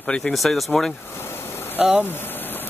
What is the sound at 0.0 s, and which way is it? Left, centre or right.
Speech, left.